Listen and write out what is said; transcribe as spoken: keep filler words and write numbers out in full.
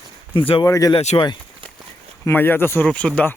जवळ गेल्याशिवाय मैयाचं स्वरूपसुद्धा.